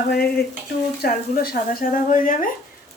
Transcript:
হয়ে একটু চালগুলো সাদা সাদা হয়ে যাবে।